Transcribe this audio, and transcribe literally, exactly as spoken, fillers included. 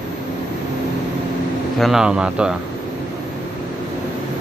看到了吗？对啊。